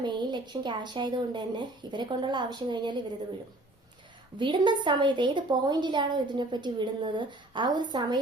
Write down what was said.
Main ലക്ഷ്യം cash ആയതുകൊണ്ട് തന്നെ ഇവരെ കൊണ്ടുള്ള ആവശ്യം കഴിഞ്ഞാൽ ഇവരിത് വിടും. വിടുന്ന സമയത്ത് ഏത് പോയിന്റിലാണോ ഇതിനെപ്പറ്റി വിടുന്നത് ആ ഒരു സമയത്ത്.